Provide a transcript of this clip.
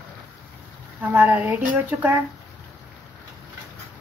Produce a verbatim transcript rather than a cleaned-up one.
हमारा रेडी हो चुका है।